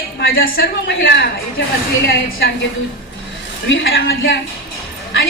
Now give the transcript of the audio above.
माझ्या सर्व महिला इथे बसलेल्या आहेत शांतिदूत विहारामधल्या. आणि